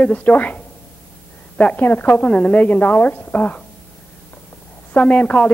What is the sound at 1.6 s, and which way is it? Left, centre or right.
A woman's voice, centre.